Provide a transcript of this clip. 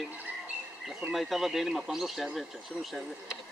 La formalità va bene, ma quando serve, cioè se non serve.